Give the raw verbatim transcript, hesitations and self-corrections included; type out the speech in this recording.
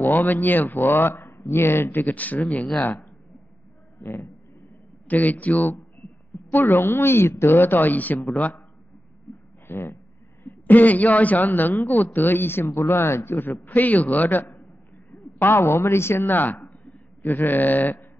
我们念佛念这个持名啊，哎，这个就不容易得到一心不乱。嗯，要想能够得一心不乱，就是配合着把我们的心呢，就是。